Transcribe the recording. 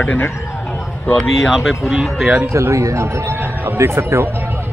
In it. तो अभी यहाँ पे पूरी तैयारी चल रही है, यहाँ पे आप देख सकते हो।